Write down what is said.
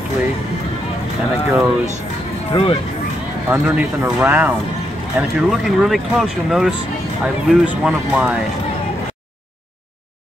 And it goes through it, underneath and around. And if you're looking really close, you'll notice I lose one of my